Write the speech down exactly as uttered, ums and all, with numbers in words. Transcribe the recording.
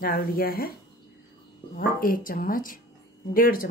डाल दिया है और एक चम्मच, डेढ़ चम्मच।